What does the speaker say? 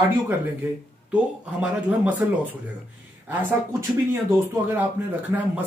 Cardio कर लेंगे तो हमारा जो है मसल लॉस हो जाएगा। ऐसा कुछ भी नहीं है दोस्तों। अगर आपने रखना है।